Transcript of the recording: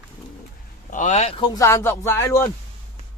Đấy, không gian rộng rãi luôn.